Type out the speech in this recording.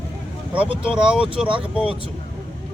ప్రభుత్వం రావచ్చు, రాకపోవచ్చు.